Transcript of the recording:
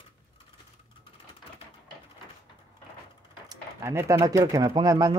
La neta no quiero que me pongan más.